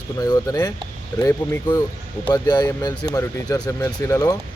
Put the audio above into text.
యువతనే రేపు మీకు ఉపాధ్యాయ ఎమ్మెల్సీ మరియు టీచర్స్ ఎమ్మెల్సీలలో.